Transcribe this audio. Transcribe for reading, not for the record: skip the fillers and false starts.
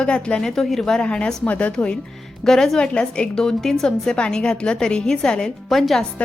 घातल्याने तो हिरवा राहण्यास मदत होईल. गरज वाटल्यास 1-2-3 चमचे पाणी घातलं तरीही चालेल, पण जास्त.